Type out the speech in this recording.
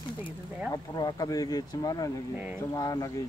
적 있으세요? 앞으로 아까도 얘기했지만은 여기 네. 조만하게.